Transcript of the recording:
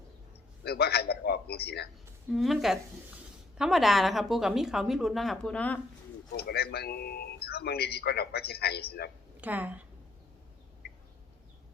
มื้อบ่ให้บัดออกจังซี่นะ มันก็ธรรมดาล่ะค่ะปู่ ก็มีเข้ามีหลุดเนาะค่ะปู่เนาะ ปู่ก็เลยเบิ่ง เบิ่งดีๆ ก่อนดอกว่าสิให้ซั่นดอก ค่ะ